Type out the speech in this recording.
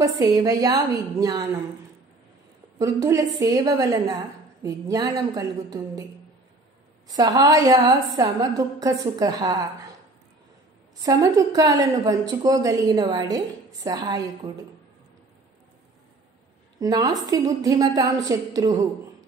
సేవయా విజ్ఞానం. వృద్ధుల సేవ వలన విజ్ఞానం కలుగుతుంది. సహాయ సమదుఃఖ సుఖ. సమదుఃఖాలను పంచుకోగలిగిన వాడే సహాయకుడు. నాస్తి బుద్ధిమతాం శత్రు.